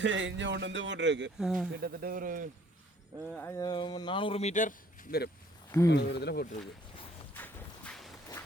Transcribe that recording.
இங்கே கொண்டு வந்து போட்டிருக்கு. கிட்டத்தட்ட ஒரு 400 மீட்டர் வரும் தூரத்தில் போட்டிருக்கு.